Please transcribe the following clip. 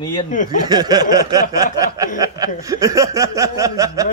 មាន។